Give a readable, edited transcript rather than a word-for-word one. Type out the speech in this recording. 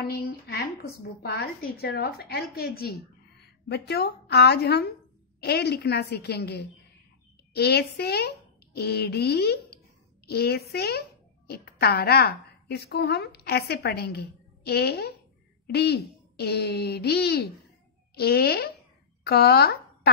Morning, I am Khushboo Pal, teacher of LKG। बच्चों, आज हम ए लिखना सीखेंगे। ए से एडी, ए से एक तारा। इसको हम ऐसे पढ़ेंगे, ए डी एडी, ए क।